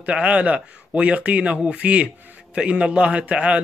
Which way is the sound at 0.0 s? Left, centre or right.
Right.